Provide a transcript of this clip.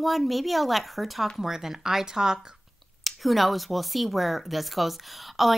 One, maybe I'll let her talk more than I talk. Who knows? We'll see where this goes. All I